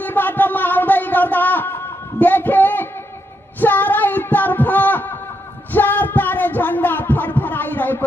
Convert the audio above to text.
बाटोमा आउँदै गर्दा देखे चारैतर्फ चार तारे झन्डा फरफराइरहेको।